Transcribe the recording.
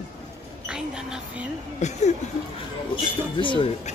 I ain't done nothing. This way.